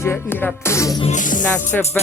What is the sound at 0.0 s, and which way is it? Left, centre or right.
Music, left.